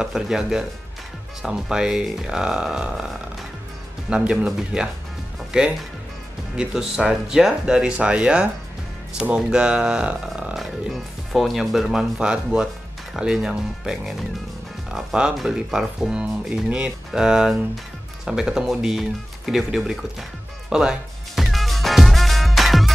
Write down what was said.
Terjaga sampai 6 jam lebih ya. Oke, gitu saja dari saya. Semoga infonya bermanfaat buat kalian yang pengen beli parfum ini, dan sampai ketemu di video-video berikutnya. Bye bye.